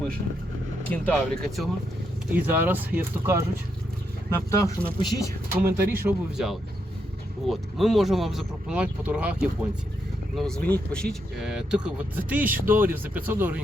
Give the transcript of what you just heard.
Пише кентаврика цього. І зараз, як то кажуть, так що напишіть в коментарі, що ви взяли. Вот. Ми можемо вам запропонувати по торгах японці. Ну, дзвоніть, пишіть, тільки от за 1000 доларів, за 500 доларів.